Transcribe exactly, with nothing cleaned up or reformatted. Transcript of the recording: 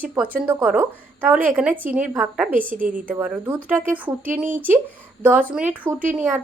পছন্দ করো তাহলে এখানে চিনির ভাগটা বেশি দিয়ে দিতে পারো। দুধটাকে ফুটিয়ে নিয়েছি, দশ মিনিট ফুটিয়ে নেওয়ার।